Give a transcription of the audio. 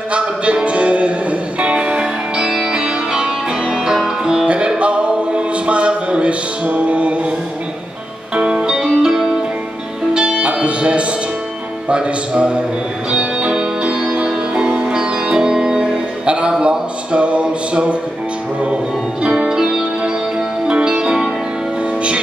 I'm addicted, and it owns my very soul. I'm possessed by desire, and I've lost all self-control. She